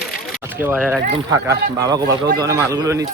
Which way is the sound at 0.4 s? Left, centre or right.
Centre.